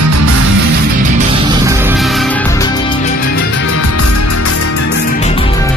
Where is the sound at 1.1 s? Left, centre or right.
Centre.